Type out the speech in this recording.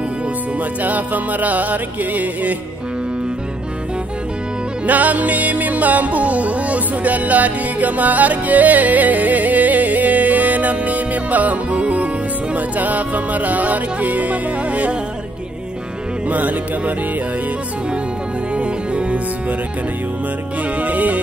Buusu macaafa maraa argee. Namni imimmaan buusu dallaa diigamaa argee. Namni imimmaan buusu macaafa maraa argee. Maal qabaree yaa Yesuus bara kana yoo margee.